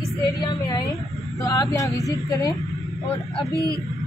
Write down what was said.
इस एरिया में आएँ तो आप यहाँ विज़िट करें। और अभी।